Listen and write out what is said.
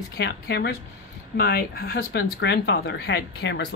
Cameras. My husband's grandfather had cameras.